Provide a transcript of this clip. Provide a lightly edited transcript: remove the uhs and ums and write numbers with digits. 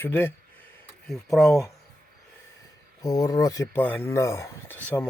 Сюди і вправо поворот, і погнав. Те саме.